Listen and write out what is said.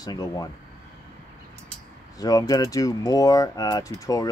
Single one. So I'm going to do more tutorials.